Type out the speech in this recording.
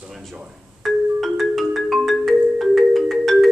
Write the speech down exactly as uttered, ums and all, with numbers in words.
So enjoy.